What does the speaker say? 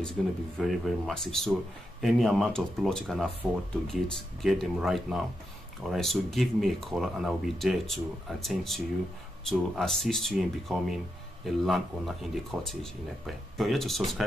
It's going to be very, very massive. So any amount of plot you can afford to get them right now. All right, so give me a call and I'll be there to attend to you, to assist you in becoming a landowner in the cottage in Epe. If you're yet to subscribe